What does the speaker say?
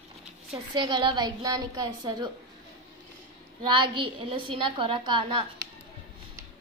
ಸಸ್ಯಗಳ ವೈಜ್ಞಾನಿಕ ಹೆಸರು. ರಾಗಿ ಎಲುಸಿನ ಕೊರಕಾನ.